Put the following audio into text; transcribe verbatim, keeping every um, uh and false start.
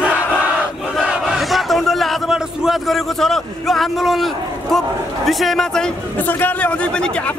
नेपाल तरुण दलले आजबाट सुरुवात गरेको छ र यो आन्दोलनको विषयमा चाहिँ सरकारले अझै पनि।